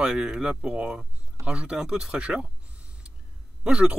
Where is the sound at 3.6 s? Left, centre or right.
Centre.